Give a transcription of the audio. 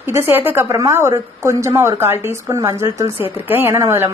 இது சேர்த்ததுக்கு அப்புறமா ஒரு கொஞ்சமாக ஒரு 1/4 டீஸ்பூன் மஞ்சள் தூள் சேர்த்துருக்கேன். ஏன்னா நம்ம அதில்